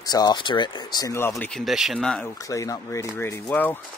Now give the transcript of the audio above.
After it, it's in lovely condition. That will clean up really, really well.